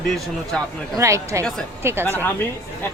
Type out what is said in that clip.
Decision হচ্ছে আপনার কাছে, ঠিক আছে? ঠিক আছে। কারণ আমি।